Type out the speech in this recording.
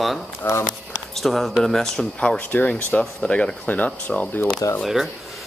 On. Still have a bit of mess from the power steering stuff that I got to clean up, so I'll deal with that later.